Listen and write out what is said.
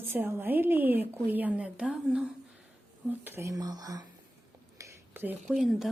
Це лаелія, яку я недавно отримала, про яку я недавно.